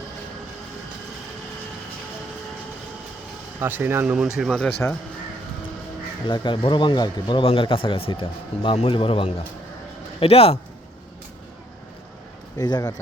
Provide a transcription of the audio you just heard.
পাশেই নান্নু মুন্সির মাদ্রাসা, এলাকার বড় বাঙ্গা আর কি, বড় বাঙ্গার কাছাকাছি এটা, বা মূল বড় বাঙ্গা এটা এই জায়গাটা।